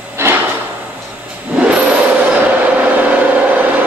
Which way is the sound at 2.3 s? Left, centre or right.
Right.